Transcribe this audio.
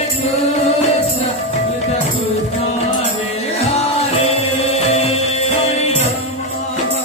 Krishna, Krishna Krishna, Hare Hare.